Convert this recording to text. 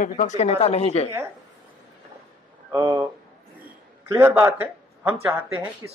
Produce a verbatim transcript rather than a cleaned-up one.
विपक्ष के नेता नहीं गए। क्लियर बात है, हम चाहते हैं कि।